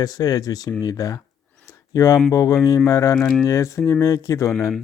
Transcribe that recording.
해 주십니다. 요한복음이 말하는 예수님의 기도는